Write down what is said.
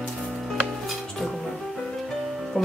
Esto como